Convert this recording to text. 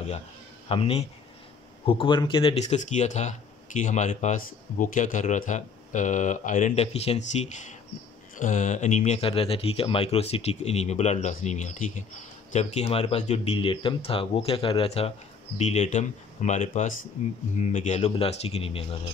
गया। हमने हुकवर्म के अंदर डिस्कस किया था कि हमारे पास वो क्या कर रहा था, iron deficiency anaemia कर रहा था, ठीक है, microcytic anaemia, blood loss anaemia, ठीक है। जबकि हमारे पास जो डिलेटम था वो क्या कर रहा था, डिलेटम हमारे पास मेगैलोब्लास्टिक एनीमिया कर रहा था।